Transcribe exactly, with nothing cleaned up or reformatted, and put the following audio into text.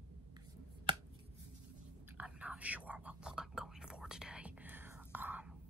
I'm not sure what look I'm going for today. Um,